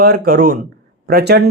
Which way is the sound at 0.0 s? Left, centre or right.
Right.